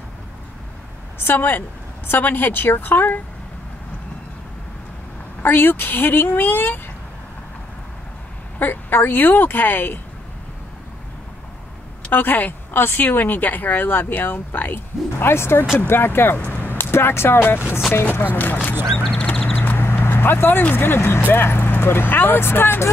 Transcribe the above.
Someone hit your car? Are you kidding me? Are you okay? Okay, I'll see you when you get here. I love you. Bye. I start to back out. Backs out at the same time. I'm like, I thought it was gonna be bad, but Alex got into